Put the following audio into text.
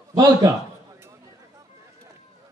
Walka!